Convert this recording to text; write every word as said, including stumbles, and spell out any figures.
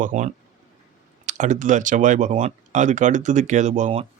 பகவான், அடுத்ததாக செவ்வாய் பகவான், அதுக்கு அடுத்தது கேது பகவான்.